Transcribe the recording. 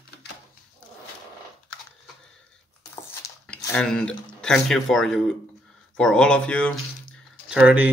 And thank you for all of you. 30.